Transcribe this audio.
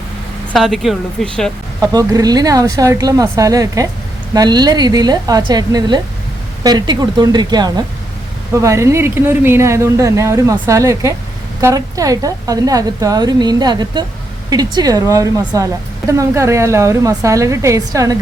സാധിക്കുകയുള്ളൂ ഫിഷ്. അപ്പോൾ ഗ്രില്ലിന് ആവശ്യമായിട്ടുള്ള മസാലയൊക്കെ നല്ല രീതിയിൽ ആ ചേട്ടൻ ഇതിൽ പുരട്ടി കൊടുത്തുകൊണ്ടിരിക്കുകയാണ്. അപ്പോൾ വരഞ്ഞിരിക്കുന്ന ഒരു മീനായതുകൊണ്ട് തന്നെ ആ ഒരു മസാലയൊക്കെ കറക്റ്റായിട്ട് അതിന്റെ അകത്ത്, ആ ഒരു മീനിന്റെ അകത്ത് പിടിച്ചു കയറും ആ ഒരു മസാല. നമുക്കറിയാമല്ലോ, ആ ഒരു മസാലയുടെ ടേസ്റ്റാണ്.